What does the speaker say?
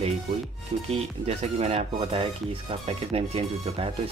रही कोई, क्योंकि जैसा कि मैंने आपको बताया कि इसका package name change हो चुका है, तो।